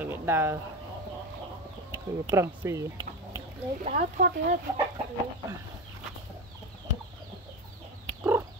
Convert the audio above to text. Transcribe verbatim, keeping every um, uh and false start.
វាដើរគឺប្រឹងស៊ី លេងដើរថត់ទេ។